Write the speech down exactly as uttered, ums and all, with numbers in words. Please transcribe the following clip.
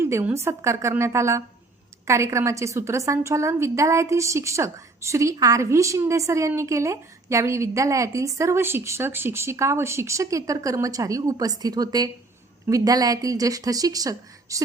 देऊन सत्कार करण्यात आला. कार्यक्रमाचे सूत्रसंचालन विद्यालयातील शिक्षक Shri R V Shinde sir यांनी केले. यावेळी विद्यालयातील सर्व शिक्षक, शिक्षिका व शिक्षकेतर कर्मचारी उपस्थित होते. विद्यालयातील ज्येष्ठ शिक्षक श्री.